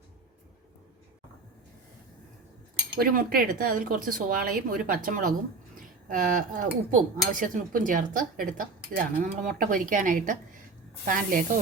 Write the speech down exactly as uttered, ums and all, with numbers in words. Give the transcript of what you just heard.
ഒരു മുട്ടയെടുത്ത് അതിൽ കുറച്ച് സവാളയും ഒരു പച്ചമുളകും ഉപ്പും ആവശ്യത്തിന് ഉപ്പും ചേർത്ത് എടുത്ത ഇതാണ് നമ്മൾ മുട്ട പൊരിക്കാനായിട്ട് പാനിലേക്ക്.